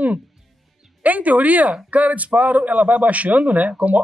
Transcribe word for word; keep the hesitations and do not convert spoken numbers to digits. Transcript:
Em teoria, cada disparo ela vai baixando, né? Como